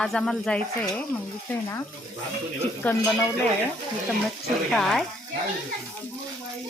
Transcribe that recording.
आज आम्हाला जायचं आहे. मग इथे ना चिकन बनवलंय, इथं मच्छी फ्राय.